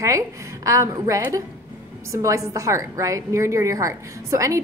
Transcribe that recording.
Okay? Red symbolizes the heart, right? Near and dear to your heart. So any